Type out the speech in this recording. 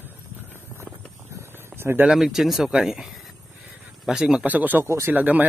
So, nagdala mig chainsaw kay basig magpasuko-suko sila gamay.